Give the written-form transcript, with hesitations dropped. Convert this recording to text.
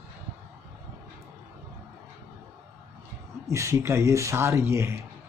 इसी का ये सार ये है।